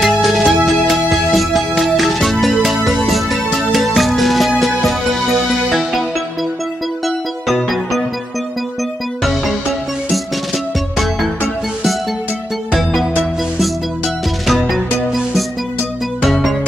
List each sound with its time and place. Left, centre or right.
0.0 s music: centre
7.4 s music: centre
12.7 s music: centre
14.5 s music: centre